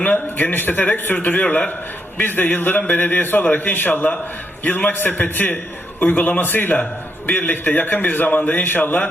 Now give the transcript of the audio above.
Genişleterek sürdürüyorlar. Biz de Yıldırım Belediyesi olarak inşallah Yılmak Sepeti uygulamasıyla birlikte yakın bir zamanda inşallah.